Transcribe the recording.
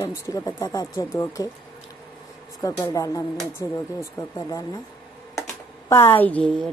Drumstick का पत्ता का अच्छे धो के उसके ऊपर डालना, मैंने अच्छे धो के उसके ऊपर डालना पाहिजे।